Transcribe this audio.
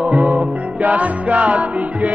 Κι ας χάθηκε.